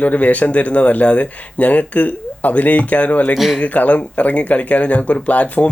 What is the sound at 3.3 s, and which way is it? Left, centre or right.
Speech, centre.